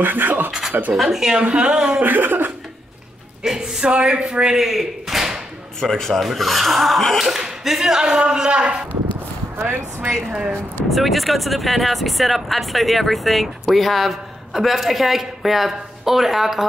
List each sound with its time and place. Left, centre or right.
0.0 s speech: right
0.5 s scratch: centre
0.9 s speech: centre
1.4 s speech: right
1.9 s speech: right
2.1 s speech: right
3.4 s speech: centre
3.8 s speech: right
4.6 s tap: centre
5.8 s speech: centre
7.2 s speech: centre; by 8.8 s right
10.9 s speech: centre